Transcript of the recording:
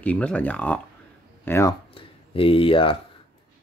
Kim rất là nhỏ, thấy không? Thì.